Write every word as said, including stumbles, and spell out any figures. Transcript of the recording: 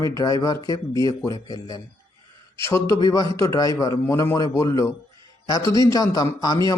ড্রাইভারকে বিয়ে করে ফেললেন। সদ্য বিবাহিত ড্রাইভার মনে মনে বলল, এতদিন জানতাম আমি।